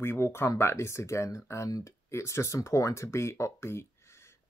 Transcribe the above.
We will come back this again, and it's just important to be upbeat.